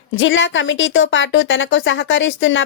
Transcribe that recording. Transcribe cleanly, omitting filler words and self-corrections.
జిల్లా కమిటీతో పాటు తనకు సహకరిస్తున్న